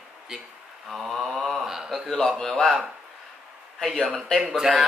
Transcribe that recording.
Jig อ๋อ ก็คือหลอกเหมือนว่า ให้เหยื่อมันเต้นบนน้